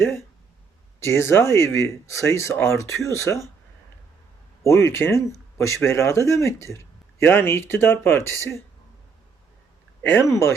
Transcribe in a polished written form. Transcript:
Cezaevi sayısı artıyorsa o ülkenin başı belada demektir. Yani iktidar partisi en